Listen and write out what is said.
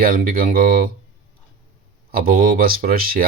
அலம்பிக்கங்கோ. அபோபஸ்பிரஷ்ய.